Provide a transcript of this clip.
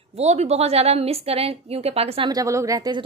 वो भी बहुत ज़्यादा मिस करें, क्योंकि पाकिस्तान में जब वो लोग रहते थे।